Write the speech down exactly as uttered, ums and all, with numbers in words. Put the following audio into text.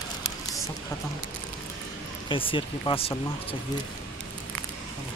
सब ख़त्म। कैशियर के पास चलना चाहिए।